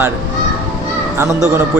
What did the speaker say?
আনন্দঘন।